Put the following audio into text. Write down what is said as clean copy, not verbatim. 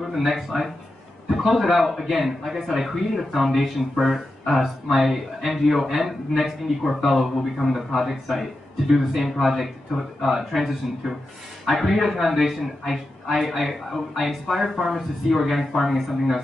Go to the next slide. To close it out, again, like I said, I created a foundation for my NGO and the next Indicorps Fellow will become the project site to do the same project to transition to. I created a foundation. I inspired farmers to see organic farming as something that's